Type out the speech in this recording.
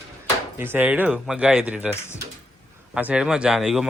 ఈ సైడు మా గాయత్రి డ్రెస్, ఆ సైడ్ మా జాన్. ఇగో.